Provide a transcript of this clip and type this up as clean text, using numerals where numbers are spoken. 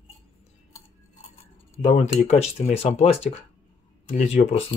Довольно-таки качественный сам пластик. Литье просто.